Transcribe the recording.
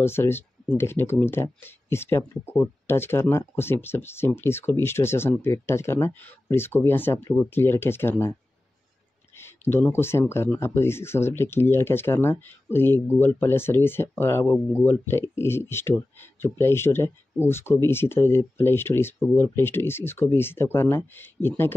Service देखने को मिलता है। इस पर आप लोग को टच करना और सिंपली इसको भी स्टोर सेक्शन पे टच करना है और इसको भी यहाँ से आप लोग को क्लियर कैच करना है। दोनों को सेम करना, आपको इस सबसे पहले क्लियर कैच करना है। और ये Google play service है और आपको Google play store जो प्ले स्टोर है उसको भी इसी तरह प्ले स्टोर, इस Google play store इसको भी इसी तरह करना है। इतना।